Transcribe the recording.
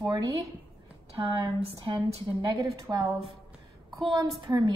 40 times 10 to the negative 12 coulombs per meter.